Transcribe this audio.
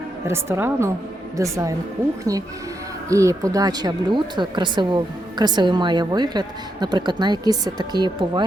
Ресторану, дизайн кухні і подача блюд красивий має вигляд, наприклад, на якісь такі поверхні.